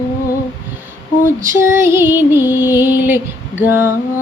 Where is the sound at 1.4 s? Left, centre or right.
Centre.